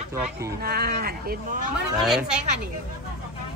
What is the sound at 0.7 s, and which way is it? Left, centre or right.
Speech, right.